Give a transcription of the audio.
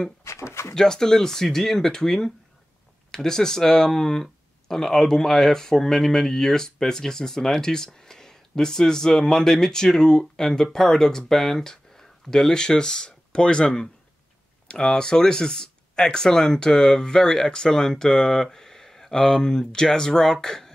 Just a little CD in between. This is an album I have for many, many years, basically since the 90s. This is Monday Michiru and the Paradox Band, Delicious Poison. So this is excellent, very excellent jazz rock.